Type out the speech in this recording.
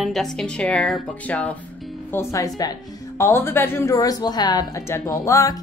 Desk and chair, bookshelf, full-size bed. All of the bedroom doors will have a deadbolt lock.